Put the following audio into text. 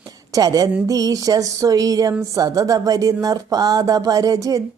ചരന്തീശ സ്വൈരം സതത പരിനിർപാത പരചിത്.